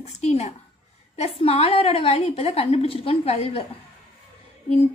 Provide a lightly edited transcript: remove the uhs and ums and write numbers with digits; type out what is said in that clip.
16 plus small ஆரோட value இப்போ தான் கண்டுபிடிச்சிருக்கோம் 12 இன்ட்டு.